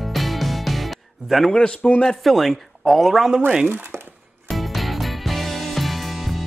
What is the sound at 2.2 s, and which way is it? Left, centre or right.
Speech, centre.